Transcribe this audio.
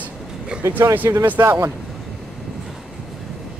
Big Tony seemed to miss that one.